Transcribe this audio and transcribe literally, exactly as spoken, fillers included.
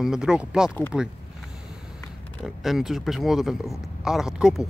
Met droge plaatkoppeling. En, en het is ook best wel mooi met aardig wat koppel.